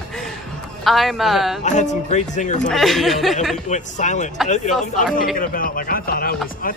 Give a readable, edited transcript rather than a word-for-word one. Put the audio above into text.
I had some great zingers on the video that we went silent. You know, I'm talking about like I thought I was.